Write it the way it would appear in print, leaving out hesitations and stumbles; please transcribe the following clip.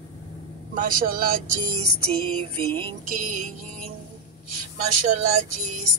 Mashola Gist TV ń kí yín. Mashola Gist.